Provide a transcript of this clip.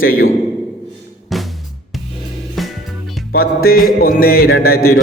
ചെയ്യൂ. 10/1/2020.